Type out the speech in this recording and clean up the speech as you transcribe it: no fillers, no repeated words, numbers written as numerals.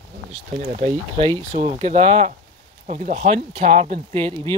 Just turn to the bike, right, so we've got that. I've got the Hunt Carbon 30 wheel.